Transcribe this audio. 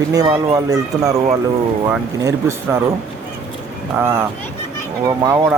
పిన్ని వాళ్ళు వెళ్తున్నారు, వాళ్ళు వానికి నేర్పిస్తున్నారు. మావాడు.